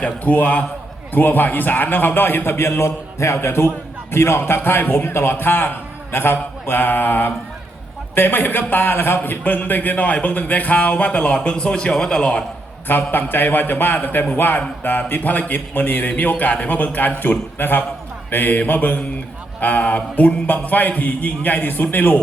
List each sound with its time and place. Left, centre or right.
0.0 s a man's voice: left; by 12.5 s centre
12.9 s a man's voice: left